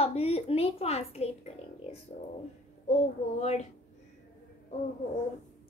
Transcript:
Bubble में translate करेंगे। सो ओ God, ओहो।